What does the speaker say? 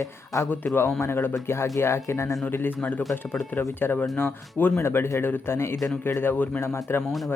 ಆಗುತ್ತಿರುವ ಅವಮಾನಗಳ ಬಗ್ಗೆ ಹಾಗೆಯೇ ಆಕೆ ನನ್ನನ್ನು ರಿಲೀಸ್ ಮಾಡಲು ಕಷ್ಟಪಡುತ್ತಿರುವ ವಿಚಾರವನ್ನು ಊರ್ಮಿಳ ಬಳಿ ಹೇಳಿರುತ್ತಾನೆ. ಇದನ್ನು ಕೇಳಿದ ಊರ್ಮಿಳ ಮಾತ್ರ ಮೌನವಾಗಿ.